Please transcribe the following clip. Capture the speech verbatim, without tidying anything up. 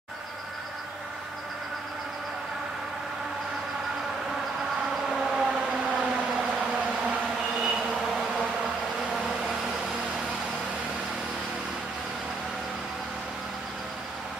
(no speech)